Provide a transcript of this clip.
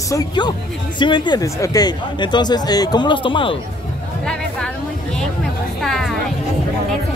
Soy yo, ¿sí me entiendes? Ok, entonces, ¿cómo lo has tomado? La verdad, muy bien, me gusta.